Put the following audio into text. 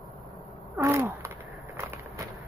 Oh.